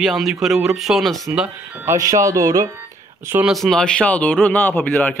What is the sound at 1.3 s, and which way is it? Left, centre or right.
Speech, right.